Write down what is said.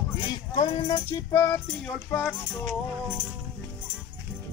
Ijkon nochipa tiyolpaktok.